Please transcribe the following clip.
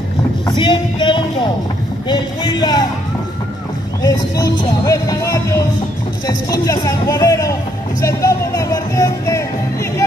Siente uno del Huila, escucha, ve caballos, se escucha sanjuanero, se toma un aguardiente y